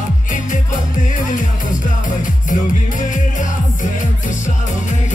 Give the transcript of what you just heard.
I nie padniemy, ja też dawaj, zrobimy razem coś szalonego.